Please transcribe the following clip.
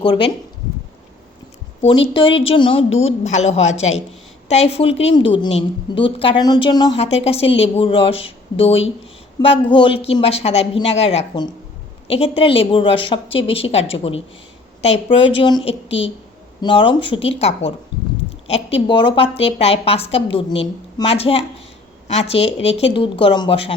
করবেন। পনির তৈরির জন্য দুধ ভালো হওয়া চাই, তাই ফুল ক্রিম দুধ নিন। দুধ কাটানোর জন্য হাতের কাছে লেবুর রস, দই বা ঘোল কিংবা সাদা ভিনেগার রাখুন। এক্ষেত্রে লেবুর রস সবচেয়ে বেশি কার্যকরী। তাই প্রয়োজন একটি নরম সুতির কাপড়। একটি বড় পাত্রে প্রায় 5 কাপ দুধ নিন। মাঝে আঁচে রেখে দুধ গরম বসান।